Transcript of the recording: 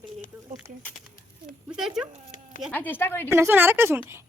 ওকে। বুঝতে পারছো? আমি চেষ্টা করি। না, শোন, আরেকটা শুন।